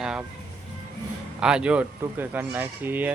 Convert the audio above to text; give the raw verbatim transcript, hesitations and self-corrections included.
આ જો ટૂંકે કરી નાખી.